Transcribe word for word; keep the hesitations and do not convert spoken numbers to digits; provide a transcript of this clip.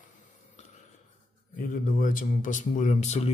Или давайте мы посмотрим.